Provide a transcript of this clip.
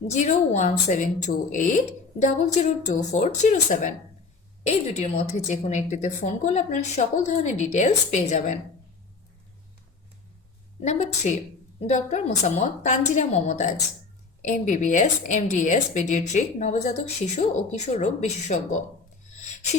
01728002407। এই দুটির মধ্যে যে কোনো একটিতে ফোন করলে আপনার সকল ধরনের ডিটেলস পেয়ে যাবেন। Number 3, doctor Mosammat Tanzira Momtaz, MBBS, MDS, paediatric, নবজাতক শিশু ও কিশোর রোগ বিশেষজ্ঞ।